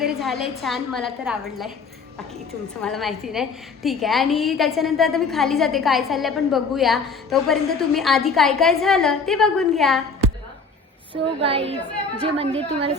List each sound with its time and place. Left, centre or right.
0.0 s a woman's voice: centre
2.8 s a woman's voice: centre
11.4 s a woman's voice: centre